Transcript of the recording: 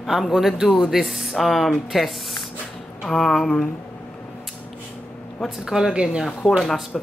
I'm going to do this test. What's it called again? Yeah, colonoscopy.